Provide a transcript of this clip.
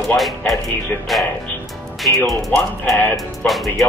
White adhesive pads. Peel one pad from the yellow.